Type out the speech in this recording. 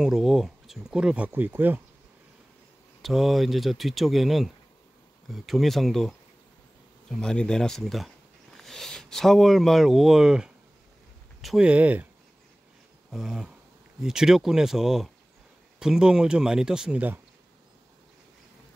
으로 지금 꿀을 받고 있고요. 저 이제 저 뒤쪽에는 그 교미상도 좀 많이 내놨습니다. 4월 말 5월 초에 이 주력군에서 분봉을 좀 많이 떴습니다.